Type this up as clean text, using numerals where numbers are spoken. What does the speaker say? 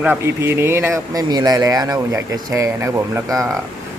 ำหรับ EP นี้นะครับไม่มีอะไรแล้วนะผมอยากจะแชร์นะครับผมแล้วก็